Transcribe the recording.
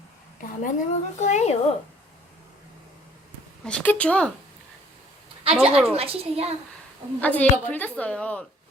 라면을 먹을 거예요. 맛있겠죠? 아주 아주 맛있어요. 아직 덜 됐어요.